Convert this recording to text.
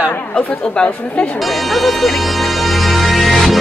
Over het opbouwen van een fashion brand. Oh, wat goed.